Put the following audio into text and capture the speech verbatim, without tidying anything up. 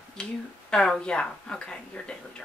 You, oh yeah, okay, your daily driver.